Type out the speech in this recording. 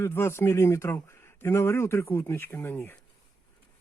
20 мм і наварив трикутнички на них.